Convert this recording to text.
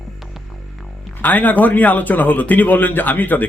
আয়নাঘর নিয়ে আলোচনা হলো, তিনি বললেন যে আমি এটা।